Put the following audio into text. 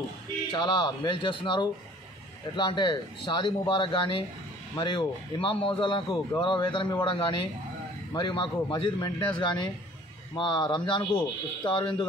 చాలా మేలు చేస్తున్నారు. ఎట్లా అంటే షాదీ ముబారక్ కానీ, మరియు ఇమాం మౌజాలకు గౌరవ వేతనం ఇవ్వడం కానీ, మరియు మాకు మస్జిద్ మెయింటెనెన్స్ కానీ, మా రంజాన్కు ఇఫ్తార్ విందు.